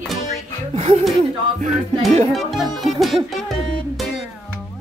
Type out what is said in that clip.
People greet you. Greet the dog first, then you. Hi, baby girl.